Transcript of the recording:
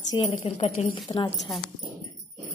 है, लेकिन कटिंग कितना अच्छा है।